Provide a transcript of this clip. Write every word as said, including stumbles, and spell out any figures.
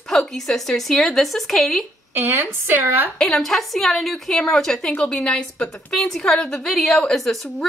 Pokesisters here. This is Katie. And Sarah. And I'm testing out a new camera, which I think will be nice, but the fancy card of the video is this